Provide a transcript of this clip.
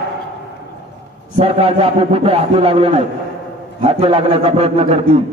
सरकारच्या आपण कुठे हाती लागले नाही, हाती लागण्याचा प्रयत्न करतील.